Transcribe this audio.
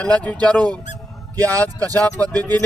त्यांनाच विचारू की आज कशा पद्धतीने.